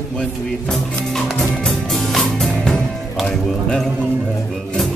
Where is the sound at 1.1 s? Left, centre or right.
Centre.